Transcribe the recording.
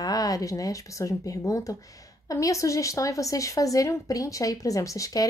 né? As pessoas me perguntam. A minha sugestão é vocês fazerem um print aí, por exemplo, vocês querem